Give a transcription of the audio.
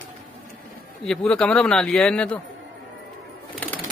ये पूरा कमरा बना लिया है इनने तो।